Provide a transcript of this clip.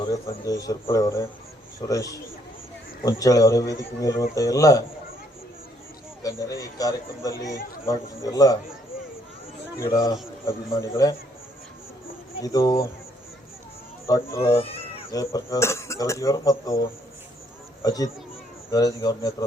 ಅವರೇ, ಸಂಜಯ್ ಶಿರ್ಪಳೆ ಅವರೇ, ಸುರೇಶ್ ಕುಂಚಾಳೆ ಅವರೇ, ವೇದಿಕೆ ಮೇಲಿರುವಂಥ ಎಲ್ಲ ಗಣ್ಯರೇ, ಈ ಕಾರ್ಯಕ್ರಮದಲ್ಲಿ ಭಾಗವಹಿಸಿದ ಎಲ್ಲ ಕ್ರೀಡಾ ಅಭಿಮಾನಿಗಳೇ, ಇದು ಡಾಕ್ಟರ್ ಜಯಪ್ರಕಾಶ್ ಕರಜಿಯವರು ಮತ್ತು ಅಜಿತ್ ಗರೇಜ್ಗೆ ಅವರ ನೇತೃತ್ವ.